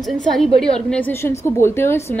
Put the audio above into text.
इन सारी बड़ी ऑर्गेनाइजेशंस को बोलते हुए सुना।